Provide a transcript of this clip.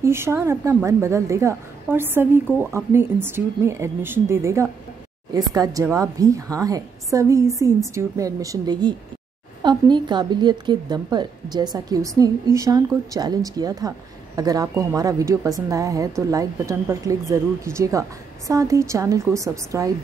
ईशान अपना मन बदल देगा और सभी को अपने इंस्टीट्यूट में एडमिशन दे देगा? इसका जवाब भी हाँ है, सभी इसी इंस्टीट्यूट में एडमिशन लेगी अपनी काबिलियत के दम पर, जैसा कि उसने ईशान को चैलेंज किया था। अगर आपको हमारा वीडियो पसंद आया है तो लाइक बटन पर क्लिक ज़रूर कीजिएगा, साथ ही चैनल को सब्सक्राइब।